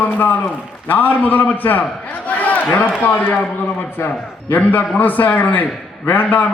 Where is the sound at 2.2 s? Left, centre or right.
Left.